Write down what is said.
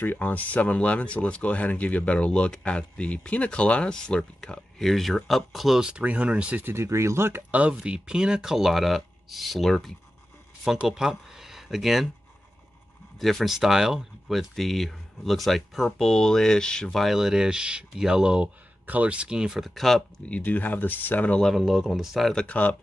On 7-Eleven. So let's go ahead and give you a better look at the Pina Colada Slurpee Cup. Here's your up-close 360-degree look of the Pina Colada Slurpee Funko Pop. Again, different style with the looks like purplish, violetish, yellow color scheme for the cup. You do have the 7-Eleven logo on the side of the cup.